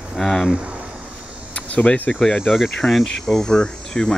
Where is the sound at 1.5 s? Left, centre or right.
Left.